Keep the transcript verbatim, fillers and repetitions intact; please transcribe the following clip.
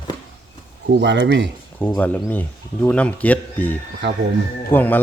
ครูบารมี ครูบารมีอยู่น้ำเจ็ดปี ครับผม พ่วงมา